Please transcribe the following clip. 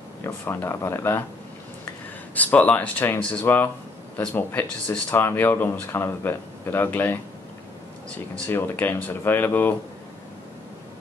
You'll find out about it there. Spotlight has changed as well. There's more pictures this time. The old one was kind of a bit ugly. So you can see all the games that are available.